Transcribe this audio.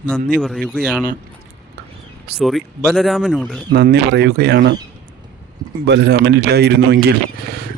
നന്ദി പറയുകയാണ്. സോറി, ബലരാമനോട് നന്ദി പറയുകയാണ്. ബലരാമനില്ലായിരുന്നുവെങ്കിൽ